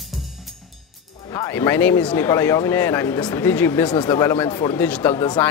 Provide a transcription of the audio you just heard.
Hi, my name is Nicola Iovine and I'm the Strategic Business Development for Digital Design